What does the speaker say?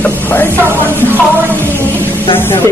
Of course. Someone's calling me.